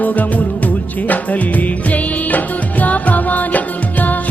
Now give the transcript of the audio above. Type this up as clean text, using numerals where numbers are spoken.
రోగములు గూల్చే తల్లి. జై దుర్గా భవాని దుర్గా.